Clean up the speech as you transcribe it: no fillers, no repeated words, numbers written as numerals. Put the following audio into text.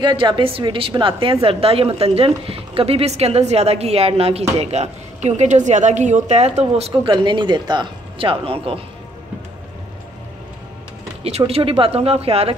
जब इस sweet dish बनाते हैं जर्दा या मतंजन, कभी भी इसके अंदर ज़्यादा घी ऐड ना कीजिएगा, क्योंकि जो ज़्यादा घी होता है तो वो उसको गलने नहीं देता चावलों को। ये छोटी छोटी बातों का आप ख्याल।